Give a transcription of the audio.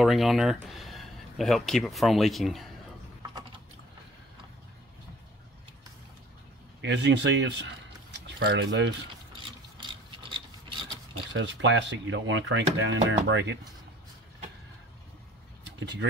Ring on there to help keep it from leaking. As you can see, it's fairly loose. Like I said, it's plastic. You don't want to crank it down in there and break it. Get your